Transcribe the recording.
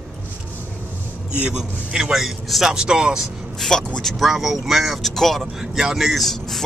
Yeah, but anyway, South Stars, fuck with you. Bravo, Mav, Jakarta, y'all niggas.